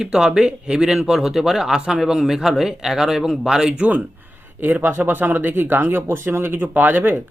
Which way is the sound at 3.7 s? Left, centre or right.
Right.